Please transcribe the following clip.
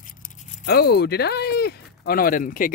Oh, did I? Oh no, I didn't. Okay,